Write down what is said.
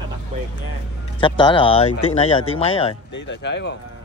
Đặc biệt nha. Sắp tới rồi, tiếng nãy giờ tiếng mấy rồi? Đi tài xế không?